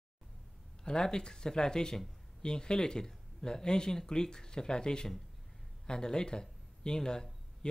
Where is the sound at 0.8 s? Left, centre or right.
Left.